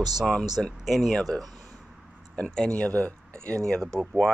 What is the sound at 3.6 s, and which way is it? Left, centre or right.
Speech, centre.